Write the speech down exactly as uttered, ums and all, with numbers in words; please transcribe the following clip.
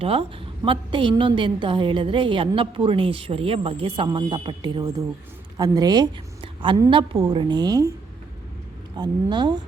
ಮತ್ತು ಇನ್ನೊಂದೆಂತ ಹೇಳಿದ್ರೆ, ಈ ಅನ್ನಪೂರ್ಣೇಶ್ವರಿಯ ಬಗ್ಗೆ ಸಂಬಂಧಪಟ್ಟಿರುವುದು. ಅಂದರೆ ಅನ್ನಪೂರ್ಣೆ ಅನ್ನ.